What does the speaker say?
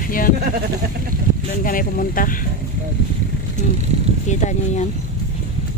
Yun. Doon kami pumunta. Kita nyo yan.